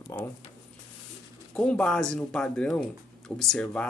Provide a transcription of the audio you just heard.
Tá bom? Com base no padrão observado